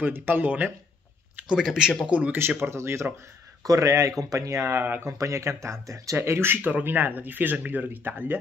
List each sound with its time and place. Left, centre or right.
0.0 s speech: right
1.6 s speech: centre
2.0 s speech: right
2.3 s speech: right
3.6 s speech: right
4.6 s speech: right
5.1 s speech: right
6.1 s speech: right